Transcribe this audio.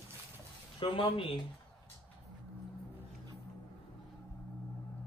Show mommy.